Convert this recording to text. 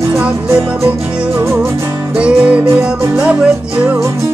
Top lip, I'm in queue. Baby, I'm in love with you.